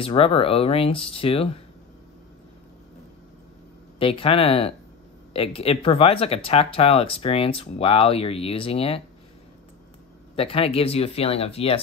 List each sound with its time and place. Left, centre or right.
0.0 s speech: left
4.0 s speech: left
10.3 s speech: left